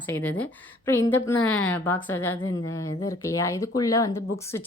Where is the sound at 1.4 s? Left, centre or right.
Left.